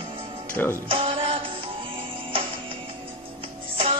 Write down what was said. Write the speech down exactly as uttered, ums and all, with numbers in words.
Hell yeah.